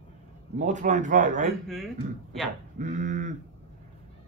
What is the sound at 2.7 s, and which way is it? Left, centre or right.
Speech, right.